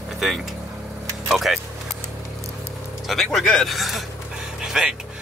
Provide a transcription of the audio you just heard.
I think. Okay. So I think we're good. I think.